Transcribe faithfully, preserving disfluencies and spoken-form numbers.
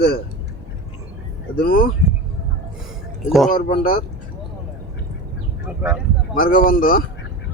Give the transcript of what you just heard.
দিমু এই যে ক। ভান্ডার মার্গা বন্ধ।